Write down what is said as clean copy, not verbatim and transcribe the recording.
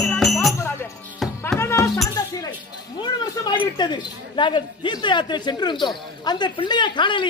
கோபப்படாதே. மகனா சாந்த சீலை 3 வருஷம் ஆகிவிட்டது. நாங்கள் தீர்த்த யாத்திரை சென்றிருந்தோம். அந்த பிள்ளையை காணவில்லை.